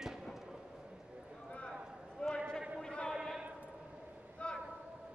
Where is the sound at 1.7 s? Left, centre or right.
Centre.